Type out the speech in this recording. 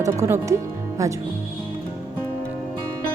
ততক্ষণ অবধি ভাজবো।